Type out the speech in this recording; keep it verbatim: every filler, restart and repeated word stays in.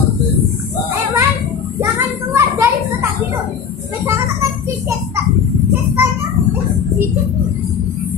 Ayo Bang, jangan keluar dari kotak biru. Jangan akan si Cesta. Cestanya eh, si.